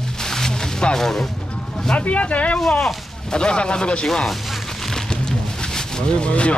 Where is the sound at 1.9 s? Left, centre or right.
Left.